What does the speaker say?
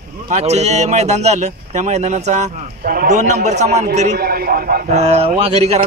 आजचे जे मैदान झालं त्या मैदानाचा 2 नंबरचा मानकरी वाघारीकरांचा.